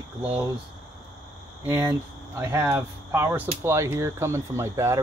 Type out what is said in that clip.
Glows. And I have power supply here coming from my battery.